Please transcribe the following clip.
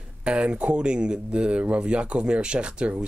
And quoting the Rav Yaakov Meir Shechter, who